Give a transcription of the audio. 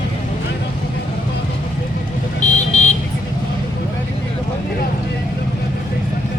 ఆయన ప్రభా, పోకపోతున్నట్టుగా ఉనికిని చాటుకోవడానికి.